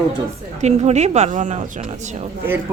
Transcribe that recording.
ওজন। 3 ভরি 12 আনা ওজন আছে, ওকে। এরপর।